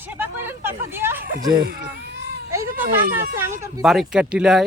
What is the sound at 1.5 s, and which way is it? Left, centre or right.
Speech, right.